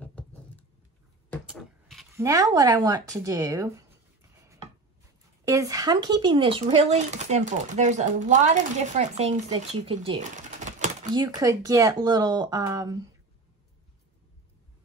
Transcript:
Now what I want to do is I'm keeping this really simple. There's a lot of different things that you could do. You could get little